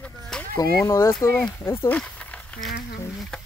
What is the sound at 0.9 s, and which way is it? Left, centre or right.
Speech, left.